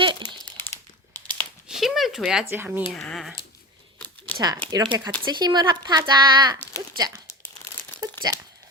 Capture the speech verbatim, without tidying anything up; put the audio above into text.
힘을 줘야지, 하미야. 자, 이렇게 같이 힘을 합하자. 으짜, 으짜.